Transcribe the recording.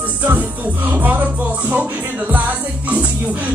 Discerning through all the false hope and the lies they feed to you.